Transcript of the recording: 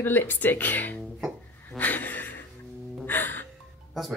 The lipstick. That's